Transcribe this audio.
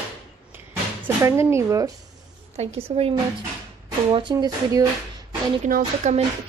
So friends and viewers, thank you so very much for watching this video, and you can also comment if